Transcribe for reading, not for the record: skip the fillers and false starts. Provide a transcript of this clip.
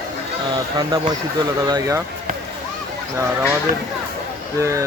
ঠান্ডাময় শীতল একটা জায়গা। আর আমাদের যে